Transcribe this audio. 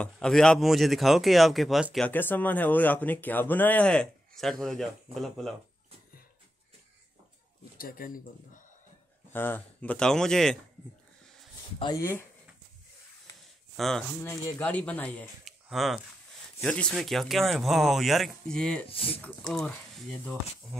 अभी आप मुझे दिखाओ कि आपके पास क्या क्या सामान है और आपने क्या बनाया है। साइड पर हो जाओ, गला पुलाओ। क्या क्या नहीं बोल रहा। हाँ बताओ मुझे। आइए। हाँ हमने ये गाड़ी बनाई है। हाँ यार इसमें क्या क्या है? वाह यार, ये एक और ये दो।